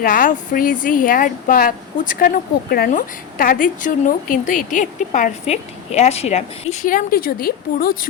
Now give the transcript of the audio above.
Rough ফ্রিজি hair বা কুচকানো কোকড়ানো, তাদের জন্য কিন্তু এটি একটি perfect hair serum. এই সিরামটি যদি পুরো